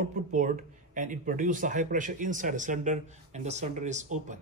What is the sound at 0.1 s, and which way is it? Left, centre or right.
Speech, right.